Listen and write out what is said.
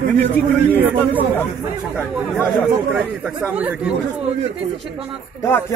Ми не в тій країні. Чекайте, я живу в Україні так само, як і ви. У 2012 Так,